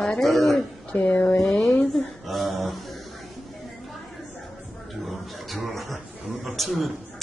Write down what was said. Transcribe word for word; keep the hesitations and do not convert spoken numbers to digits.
What are you doing? Uh, doing, doing, I'm, I'm tuning.